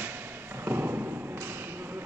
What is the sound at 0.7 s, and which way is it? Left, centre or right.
Thump, right.